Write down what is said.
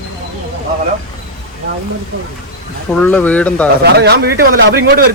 Full വീടും തകർന്നു. ഞാൻ വീട്ടിൽ വന്നില്ല, അവരിങ്ങോട്ട്.